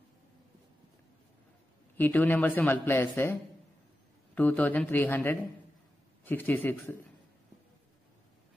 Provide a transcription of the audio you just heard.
ఈ two numbers multiply చేస్తే 2366.